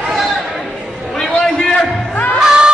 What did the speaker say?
What do you want to hear?